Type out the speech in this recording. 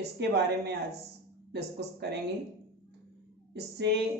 इसके बारे में आज डिस्कस करेंगे। इससे।